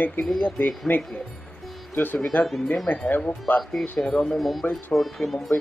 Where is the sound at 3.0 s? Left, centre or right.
Left.